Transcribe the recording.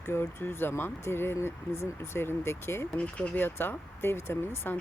Gördüğü zaman derimizin üzerindeki mikrobiyata D vitamini.